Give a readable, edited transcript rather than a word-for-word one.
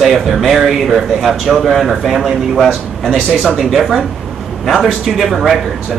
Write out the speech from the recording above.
Say if they're married or if they have children or family in the U.S. and they say something different, now there's two different records, and